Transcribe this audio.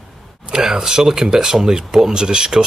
Yeah, the silicone bits on these buttons are disgusting.